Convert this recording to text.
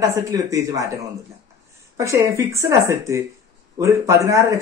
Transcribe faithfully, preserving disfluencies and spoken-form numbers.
അസറ്റിൽ പ്രത്യേകിച്ച് മാറ്റങ്ങളൊന്നുമില്ല. പക്ഷേ fixed asset ഒരു പതിനാറ്.